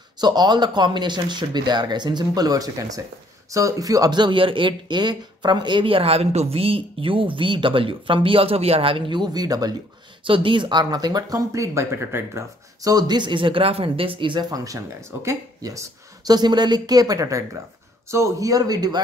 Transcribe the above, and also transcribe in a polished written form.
So all the combinations should be there, guys. In simple words, you can say. So if you observe here, A from A we are having to V, U, V, W. From B also we are having U, V, W. So these are nothing but complete bipartite graph. So this is a graph and this is a function, guys. Okay, yes. So similarly, k-partite graph. So here we divide.